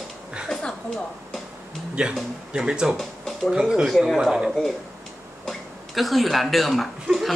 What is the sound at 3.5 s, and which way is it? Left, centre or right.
Speech, centre.